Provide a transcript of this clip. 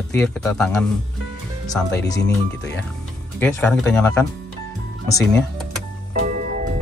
Nyetir, kita tangan santai di sini gitu ya. Oke, sekarang kita nyalakan mesinnya.